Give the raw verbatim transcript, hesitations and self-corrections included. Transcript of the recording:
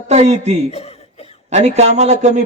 येते आणि कामाला कमी.